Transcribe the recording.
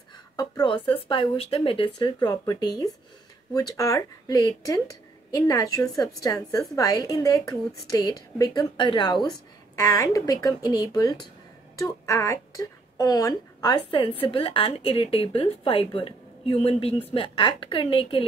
A process by which the medicinal properties which are latent in natural substances while in their crude state become aroused and become enabled to act on our sensible and irritable fiber. Human beings में act करने के